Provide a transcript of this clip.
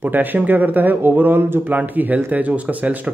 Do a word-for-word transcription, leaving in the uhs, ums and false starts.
Potassium क्या करता है, ओवरऑल जो प्लांट की हेल्थ है, जो उसका सेल स्ट्रक्चर।